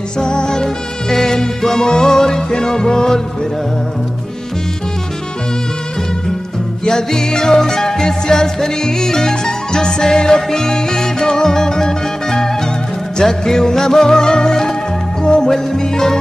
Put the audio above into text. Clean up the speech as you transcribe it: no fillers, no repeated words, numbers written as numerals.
Pensar en tu amor que no volverá. Y a Dios que seas feliz, yo se lo pido, ya que un amor como el mío.